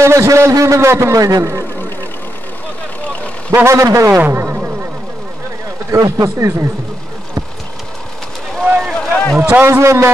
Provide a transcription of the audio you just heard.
Sherali fermer otimdan keldi. Bahodir polvon. O'rtasida 100 ming so'm. Chang'izlondan.